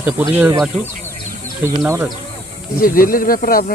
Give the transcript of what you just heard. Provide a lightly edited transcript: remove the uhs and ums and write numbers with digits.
পরিবেশ বাঁচুক, সেই জন্য আমরা। এই যে রেলের ব্যাপারে আপনার।